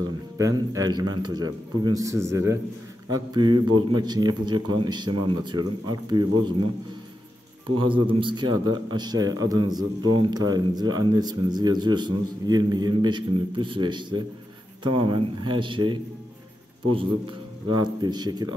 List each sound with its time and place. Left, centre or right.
0.4 s speech: centre
7.8 s a man's voice: centre